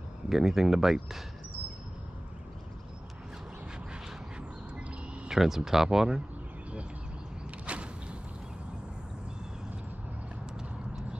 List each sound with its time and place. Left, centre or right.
0.3 s speech: centre
5.3 s speech: centre
7.6 s a sound: right